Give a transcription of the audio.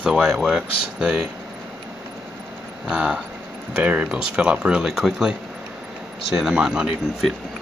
The way it works, the variables fill up really quickly, so they might not even fit.